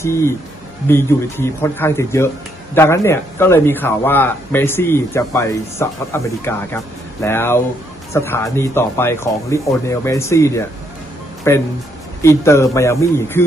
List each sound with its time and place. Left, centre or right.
0.0 s speech: centre